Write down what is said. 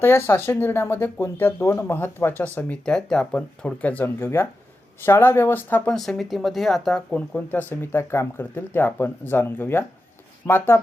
तर या शासन निर्णयामध्ये कोणत्या दोन महत्त्वाच्या समित्या आहेत त्या आपण थोडक्यात जाणून घेऊया. शाळा व्यवस्थापन समितीमध्ये आता कोणकोणत्या समित्या काम करतील त्या आपण जाणून घेऊया. माता.